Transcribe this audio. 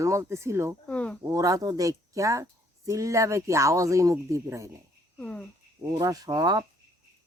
বলতেছিল, ওরা তো দেখা চিল্লাবে কি, আওয়াজই মুখ দিয়ে বেরোয় নাই। ওরা সব।